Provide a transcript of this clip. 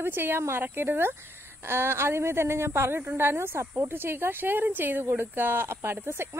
ചെയ്യാൻ മറക്കരുത്. ആദ്യമേ തന്നെ ഞാൻ പറഞ്ഞിട്ടുണ്ടായിരുന്നു, സപ്പോർട്ട് ചെയ്യുക, ഷെയറും ചെയ്ത് കൊടുക്കുക. അപ്പം അടുത്ത സെഗ്മെന്റ്.